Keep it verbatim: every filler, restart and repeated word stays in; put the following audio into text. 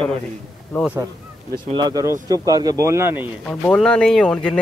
लो sir. बिस्मिल्लाह करो, चुप करके बोलना नहीं है। और बोलना नहीं है। हुण।